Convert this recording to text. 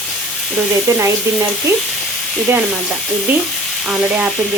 ఈరోజు అయితే నైట్ డిన్నర్కి ఇదే అనమాట. ఇది ఆల్రెడీ యాపిల్.